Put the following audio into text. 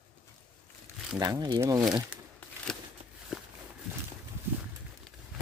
Đẳng cái gì đó mọi người.